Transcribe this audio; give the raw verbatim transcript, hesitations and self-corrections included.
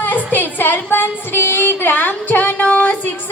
ઉપસ્થિત સરપંચ શ્રી, ગ્રામજનો, શિક્ષક.